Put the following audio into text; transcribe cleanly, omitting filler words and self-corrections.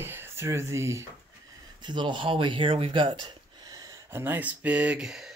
Through the little hallway here, we've got a nice big